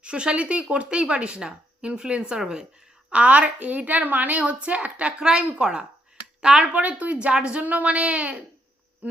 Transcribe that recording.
Socially তুই করতেই পারিস না ইনফ্লুয়েন্সার হয়ে। আর এইটার মানে হচ্ছে একটা ক্রাইম করা। তারপরে তুই যার জন্য মানে।